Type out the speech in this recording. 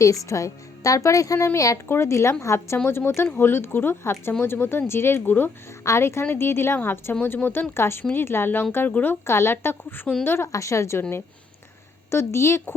Test হয়। তারপর এখানে আমি অ্যাড করে দিলাম হাফ চামচ মতন হলুদ গুঁড়ো, হাফ চামচ মতন জিরের গুঁড়ো, আর এখানে দিয়ে দিলাম হাফ চামচ মতন কাশ্মীরি লাল লঙ্কার গুঁড়ো, কালারটা খুব সুন্দর আসার জন্যে। তো দিয়ে খুব